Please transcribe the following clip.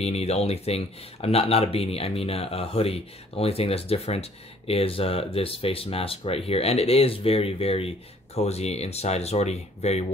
Beanie. The only thing, I'm not a beanie, I mean a hoodie. The only thing that's different is this face mask right here. And it is very, very cozy inside. It's already very warm.